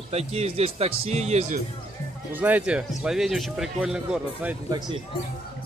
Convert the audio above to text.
Такие здесь такси ездят. Вы знаете, Словения очень прикольный город. Вот смотрите на такси.